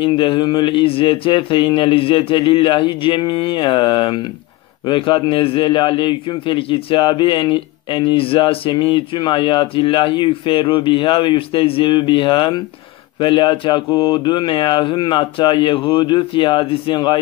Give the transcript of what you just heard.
عندهم العزة فإن العزة لله جميعا. وقد نزل عليكم في الكتاب أن إذا سمعتم آيات الله يكفر بها ويستهزئ بها فلا تقعدوا معهم حتى يخوضوا في حديث.